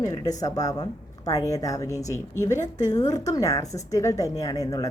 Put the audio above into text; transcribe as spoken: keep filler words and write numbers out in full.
ഇവരുടെ സ്വഭാവം പഴയതാവുകയും ചെയ്യും. ഇവരെ തീർത്തും നാർസിസ്റ്റുകൾ തന്നെയാണ് എന്നുള്ളത്.